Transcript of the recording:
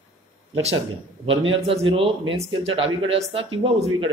लक्षात घ्या, व्हर्नियरचा zero main स्केलच्या डावीकडे असता किंवा उजवीकडे.